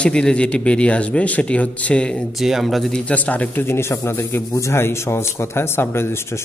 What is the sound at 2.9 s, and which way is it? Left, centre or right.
A man's voice, left.